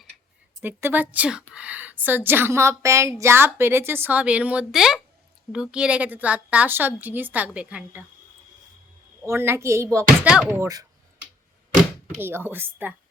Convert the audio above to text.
দেখতে পাচ্ছ? সব জামা প্যান্ট যা পেরেছে সব এর মধ্যে ঢুকিয়ে রেখেছে। তার সব জিনিস থাকবে এখানটা। ওর নাকি এই বক্সটা ওর। এই অবস্থা।